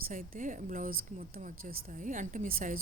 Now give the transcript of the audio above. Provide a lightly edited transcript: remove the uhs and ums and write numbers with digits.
అయితే బ్లౌజ్కి మొత్తం వచ్చేస్తాయి. అంటే మీ సైజు.